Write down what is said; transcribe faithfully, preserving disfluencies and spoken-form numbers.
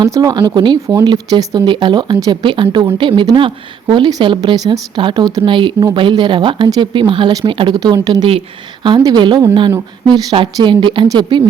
మనసులో అనుకుని phone lift చేస్తుంది. హలో అని చెప్పి అంటూ ఉంటే, మిథున, హోలీ సెలబ్రేషన్స్ స్టార్ట్ అవుతున్నాయి, నువ్వు బయలుదేరావా అని చెప్పి మహాలక్ష్మి అడుగుతూ ఉంటుంది. ఆన్ the వేలో ఉన్నాను, మీరు స్టార్ట్ చేయండి అని చెప్పి.